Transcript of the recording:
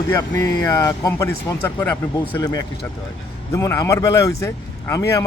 যদি আপনি company sponsor করে, আপনি বউ ছেলে মেয়ে একই সাথে হয়। যেমন আমার বেলায় হয়েছে, আমি আমার।